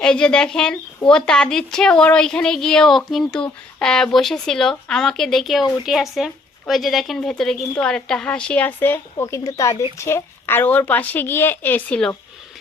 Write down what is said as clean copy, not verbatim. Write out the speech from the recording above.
এই যে দেখেন ও তা দিচ্ছে, ওর ওইখানে গিয়ে ও কিন্তু বসেছিল, আমাকে দেখে ও উঠে আসে। ওই যে দেখেন ভেতরে কিন্তু আরেকটা হাসি আছে, ও কিন্তু তা দিচ্ছে, আর ওর পাশে গিয়ে এসিল।